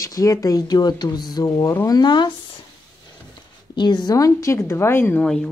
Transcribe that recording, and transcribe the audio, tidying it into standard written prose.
Это идет узор у нас. И зонтик двойной.